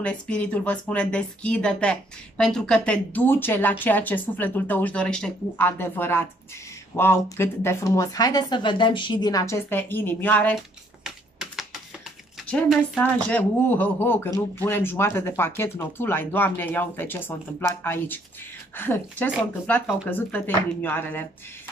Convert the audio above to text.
Spiritul vă spune: deschide-te, pentru că te duce la ceea ce sufletul tău își dorește cu adevărat. Wow, cât de frumos! Haideți să vedem și din aceste inimioare ce mesaje, că nu punem jumătate de pachet notulai, Doamne, ia uite ce s-a întâmplat aici. Ce s-a întâmplat, că au căzut toate inimioarele.